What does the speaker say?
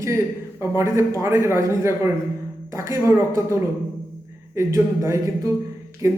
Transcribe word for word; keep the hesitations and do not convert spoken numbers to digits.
বা মাটিতে পা রেখে রাজনীতিটা করেন, তাকে এভাবে রক্তাক্ত হলো, এর জন্য দায়ী কিন্তু কেন্দ্র।